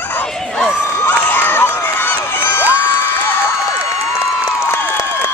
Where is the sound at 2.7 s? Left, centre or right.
Left.